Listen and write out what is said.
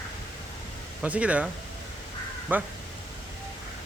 பசிக்குதா? பா.